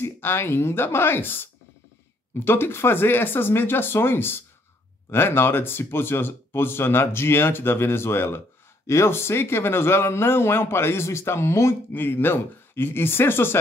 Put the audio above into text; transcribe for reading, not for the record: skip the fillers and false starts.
ainda mais. Então tem que fazer essas mediações, né, na hora de se posicionar diante da Venezuela. Eu sei que a Venezuela não é um paraíso, está muito... Não, e ser socialista